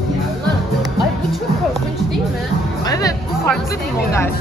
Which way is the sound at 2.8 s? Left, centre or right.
Centre.